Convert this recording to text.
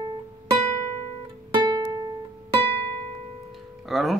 Agora vamos